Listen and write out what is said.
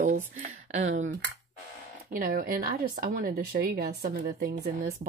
You know, and I wanted to show you guys some of the things in this